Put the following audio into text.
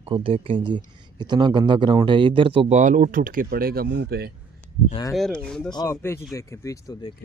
को देखें जी, इतना गंदा ग्राउंड है, इधर तो बाल उठ उठ के पड़ेगा मुंह पे। हैं? पिच देखें, पिच तो देखें।